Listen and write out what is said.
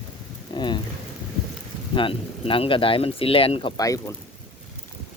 เออ นั่นหนังกระไดมันสิแลนเข้าไปพุ่น